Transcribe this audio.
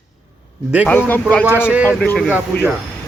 দেখুন প্রবাসে দুর্গাপূজা।